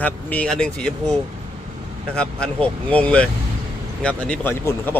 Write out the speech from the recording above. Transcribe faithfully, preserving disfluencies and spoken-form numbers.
ครับมีอีกอันหนึงสีชมพู นะครับพันหกงงเลย นะครับอันนี้เป็นของญี่ปุ่นเขาบอก